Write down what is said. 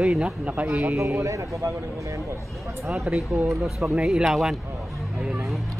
Uy na, Tatlong kulay, nagbabago ng kulay yan, boss. Ah, three colors pag naiilawan. Ayun na.